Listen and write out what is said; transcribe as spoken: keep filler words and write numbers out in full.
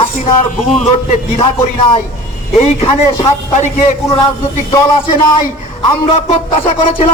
হাসিনার ভুল ধরতে দ্বিধা করি নাই। এইখানে সাত তারিখে কোনো রাজনৈতিক দল আসে নাই। আমরা প্রত্যাশা করেছিলাম।